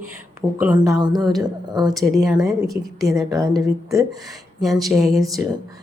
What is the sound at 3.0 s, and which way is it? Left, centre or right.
Speech, centre.